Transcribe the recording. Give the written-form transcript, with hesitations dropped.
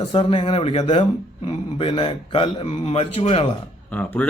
സാറിനെ എങ്ങനെ വിളിക്കാം? അദ്ദേഹം പിന്നെ മരിച്ചുപോയ ആളാണ്. പുള്ളിയുടെ.